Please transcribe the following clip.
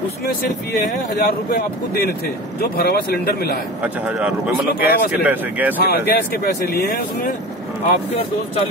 उसमें सिर्फ ये है 1000 रुपए आपको देने थे जो भरा हुआ सिलेंडर मिला है। अच्छा, 1000 रुपए मतलब गैस के पैसे, गैस के पैसे लिए हैं उसमें आपके, और 240।